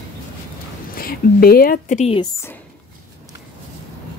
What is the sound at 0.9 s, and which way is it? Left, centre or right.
A woman's voice, left.